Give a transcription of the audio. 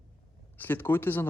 Слідкуйте за